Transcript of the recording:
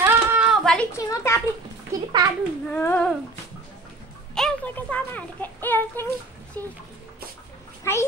Não, o Valentim não tá gripado, não. Eu sou Casa América, eu tenho. Aí.